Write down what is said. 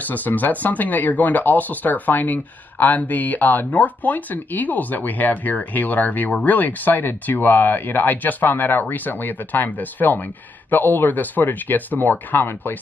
Systems. That's something that you're going to also start finding on the North Points and Eagles that we have here at Haylett RV. We're really excited to, I just found that out recently at the time of this filming. The older this footage gets, the more commonplace